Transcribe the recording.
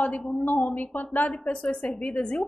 Código, nome, quantidade de pessoas servidas e o